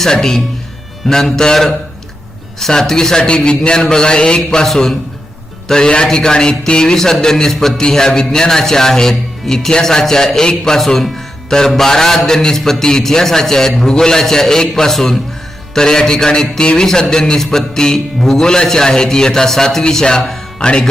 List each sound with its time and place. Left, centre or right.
0.0 s a man's voice: centre
5.6 s a man's voice: centre